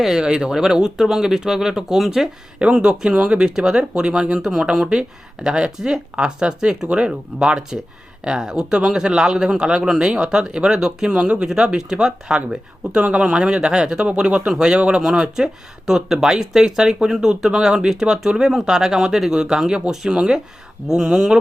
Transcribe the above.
এই দেখুন, এবারে উত্তরবঙ্গে বৃষ্টিপাতগুলো একটু কমছে এবং দক্ষিণবঙ্গে বৃষ্টিপাতের পরিমাণ কিন্তু মোটামুটি দেখা যাচ্ছে যে আস্তে আস্তে একটু করে বাড়ছে। উত্তরবঙ্গে সে লাল দেখুন কালারগুলো নেই, অর্থাৎ এবারে দক্ষিণবঙ্গেও কিছুটা বৃষ্টিপাত থাকবে। উত্তরবঙ্গে আবার মাঝে মাঝে দেখা যাচ্ছে, তবে পরিবর্তন হয়ে যাবে বলে মনে হচ্ছে। তো 22-23 তারিখ পর্যন্ত উত্তরবঙ্গে এখন বৃষ্টিপাত চলবে এবং তার আগে আমাদের গাঙ্গেয় পশ্চিমবঙ্গে মঙ্গল।